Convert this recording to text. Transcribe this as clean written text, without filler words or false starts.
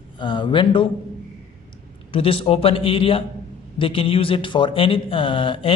Window to this open area. They can use it for any.